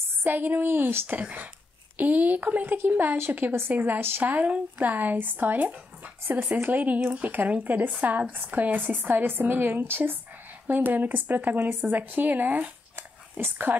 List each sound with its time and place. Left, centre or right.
0.2 s speech: right